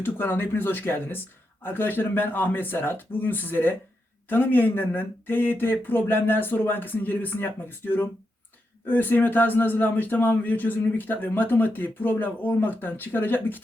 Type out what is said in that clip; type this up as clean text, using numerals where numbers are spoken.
YouTube kanalına hepiniz hoş geldiniz. Arkadaşlarım, ben Ahmet Serhat. Bugün sizlere Tanım Yayınları'nın TYT Problemler Soru Bankası incelemesini yapmak istiyorum. ÖSYM tarzında hazırlanmış, tamamen video çözümlü bir kitap ve matematiği problem olmaktan çıkaracak bir kitap.